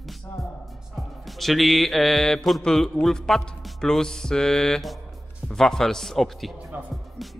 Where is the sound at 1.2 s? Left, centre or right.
Centre.